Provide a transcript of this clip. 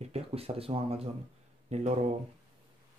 E più acquistate su Amazon nel loro.